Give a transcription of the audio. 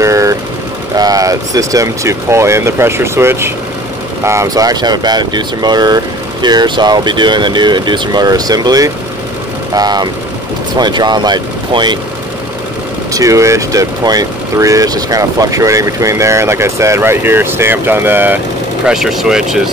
System to pull in the pressure switch. So I actually have a bad inducer motor here, so I'll be doing the new inducer motor assembly. It's only drawn like 0.2-ish to 0.3-ish, just kind of fluctuating between there. And like I said, right here stamped on the pressure switch is